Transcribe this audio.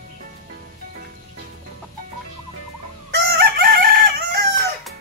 (no speech)